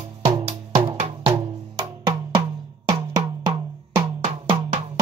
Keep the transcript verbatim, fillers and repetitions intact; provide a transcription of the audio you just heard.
(no speech)